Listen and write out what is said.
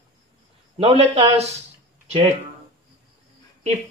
Now let us check if